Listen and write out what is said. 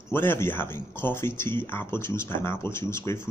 Whatever you're having, coffee, tea, apple juice, pineapple juice, grapefruit.